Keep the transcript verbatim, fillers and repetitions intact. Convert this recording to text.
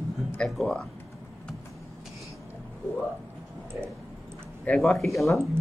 Aqua. Aqua কি গেল?